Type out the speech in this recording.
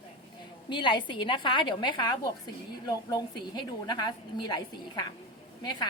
มีหลายสีนะคะ เดี๋ยวแม่ค้าบวกสีลงสีให้ดูนะคะ มีหลายสีค่ะแม่ค้า